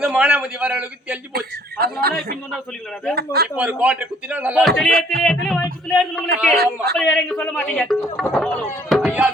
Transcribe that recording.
மானாமதி வர அளவுக்கு தெரிஞ்சு போச்சு. அதனால இப்ப இங்க வந்தா சொல்லுவீங்களா அதை? இப்போ ஒரு கோட்டை குத்தினா நல்லா தெளிய தெளிய தெளிய வாங்கி கொடுத்துட்டே இருக்கணும் உங்களுக்கு. ஆமா. அப்புறம் வேற எங்க சொல்ல மாட்டீங்க. ஐயா.